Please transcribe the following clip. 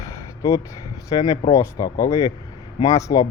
Тут все непросто. Коли масло.